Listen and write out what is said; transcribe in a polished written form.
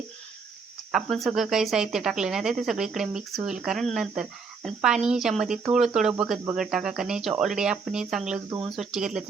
आपण सगळं काही साहित्य टाकले नाही ते सगळीकडे मिक्स होईल, कारण नंतर आणि पाणी ह्याच्यामध्ये थोडं थोडं बघत बघत टाका, कारण ह्याच्या ऑलरेडी आपण हे चांगलं धुवून स्वच्छ घेतलं.